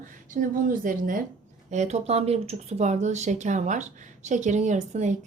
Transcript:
Şimdi bunun üzerine toplam 1,5 su bardağı şeker var. Şekerin yarısını ekliyorum.